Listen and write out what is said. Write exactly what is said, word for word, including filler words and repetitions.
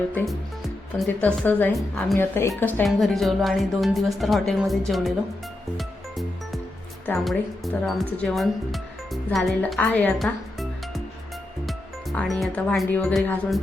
होते, पण ते तसंच आहे. आम्ही आता एकच टाईम घरी जेवलो आणि दोन दिवस तर हॉटेलमध्ये जेवलेलो, त्यामुळे तर आमचं जेवण झालेलं आहे आता. आणि आता भांडी वगैरे घासून.